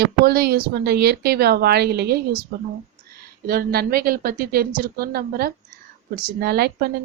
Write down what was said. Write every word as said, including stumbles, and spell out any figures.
எப்பொழுதும் யூஸ் பண்ணுற இயற்கை வாழை இலையை யூஸ் பண்ணுவோம். இதோட நன்மைகள் பற்றி தெரிஞ்சிருக்கும்னு நம்புகிறேன். பிடிச்சிருந்தா லைக் பண்ணுங்கள்.